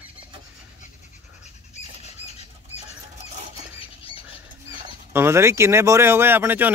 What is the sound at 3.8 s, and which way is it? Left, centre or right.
Bird flight, left.